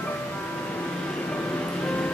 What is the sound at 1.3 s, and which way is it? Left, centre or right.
Music, left.